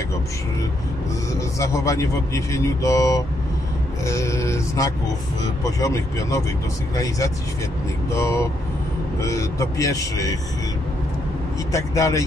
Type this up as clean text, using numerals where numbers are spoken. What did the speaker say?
Zachowanie w odniesieniu do znaków poziomych, pionowych, do sygnalizacji świetlnych, do pieszych i tak dalej.